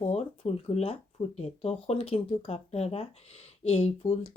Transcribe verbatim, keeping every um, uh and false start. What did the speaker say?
পর ফুলগুলা ফুটে, তখন কিন্তু আপনারা এই ফুল।